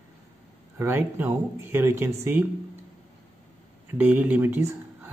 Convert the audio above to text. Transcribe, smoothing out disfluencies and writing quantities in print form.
Right now here you can see daily limit is